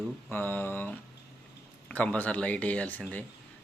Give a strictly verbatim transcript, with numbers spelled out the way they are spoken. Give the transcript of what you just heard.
Compulsory light వేయాల్సిందే.